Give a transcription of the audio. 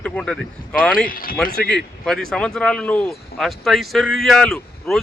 పెట్టుకుంటుంది. కానీ మనిషికి 10 సంవత్సరాలు నువ్వు అష్టైశ్వర్యాలు రోజు.